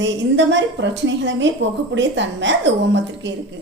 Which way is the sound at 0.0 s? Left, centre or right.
Right.